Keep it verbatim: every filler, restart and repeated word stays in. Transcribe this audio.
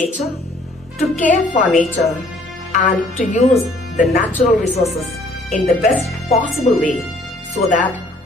Nature, to care for nature, and to use the natural resources in the best possible way so that.